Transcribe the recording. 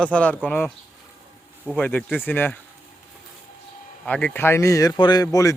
ছাড়া আর কোনো উপায় দেখতেছি না। আগে খাইনি, এরপরে বলি।